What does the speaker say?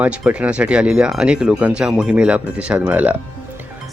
पठणासाठी आलेल्या अनेक लोकांचा मोहिमेला प्रतिसाद मिळाला.